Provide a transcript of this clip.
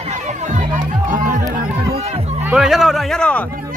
Đội này nhất rồi, đội này nhất rồi.